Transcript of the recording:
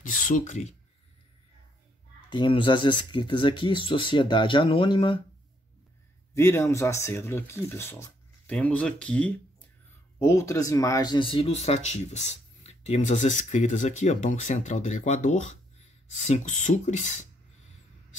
De Sucre. Temos as escritas aqui, Sociedade Anônima. Viramos a cédula aqui, pessoal. Temos aqui outras imagens ilustrativas. Temos as escritas aqui, ó, Banco Central do Equador, 5 sucres.